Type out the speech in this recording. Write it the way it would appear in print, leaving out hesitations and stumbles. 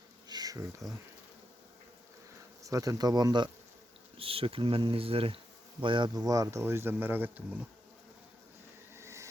Şurada. Zaten tabanda sökülmenin izleri bayağı bir vardı. O yüzden merak ettim bunu.